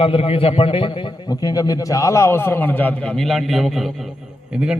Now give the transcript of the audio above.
అందరికీ చెప్పండి. ముఖ్యంగా మీరు చాలా అవసరం మన జాతికి, మీలాంటి యువకులు. ఎందుకంటే.